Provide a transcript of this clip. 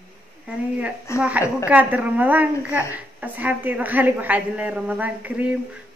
Aniga ma waxa igu kaada Ramadaanka. Asxaabteyda qaaliga, waxaa idin leeyahay Ramadaan kariim.